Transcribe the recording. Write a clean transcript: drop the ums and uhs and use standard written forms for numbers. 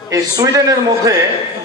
এই সুইডেনের মধ্যে।